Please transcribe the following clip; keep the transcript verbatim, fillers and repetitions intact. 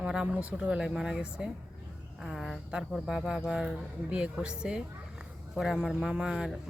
আমার আম্মু ছোটোবেলায় মারা গেছে, আর তারপর বাবা আবার বিয়ে করছে। পরে আমার মামার।